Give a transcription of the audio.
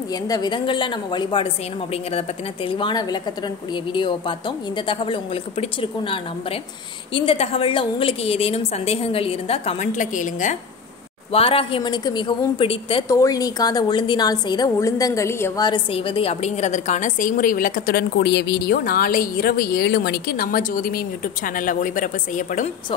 எந்த விதங்களில் நம்ம வழிபாடு செய்யணும் அப்படிங்கிறத பற்றின தெளிவான விளக்கத்துடன் கூடிய வீடியோவை பார்த்தோம். இந்த தகவல் உங்களுக்கு பிடிச்சிருக்கும்னு நான் நம்புகிறேன். இந்த தகவலில் உங்களுக்கு ஏதேனும் சந்தேகங்கள் இருந்தால் கமெண்ட்ல கேளுங்க. வாராகியம்மனுக்கு மிகவும் பிடித்த தோல் நீக்காத உளுந்தினால் செய்த உளுந்தங்களி எவ்வாறு செய்வது அப்படிங்கிறதற்கான செய்முறை விளக்கத்துடன் கூடிய வீடியோ நாளை இரவு 7 மணிக்கு நம்ம ஜோதிமயம் யூடியூப் சேனலில் ஒளிபரப்பு செய்யப்படும். ஸோ